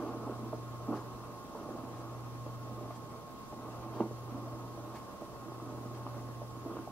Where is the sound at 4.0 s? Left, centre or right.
Centre.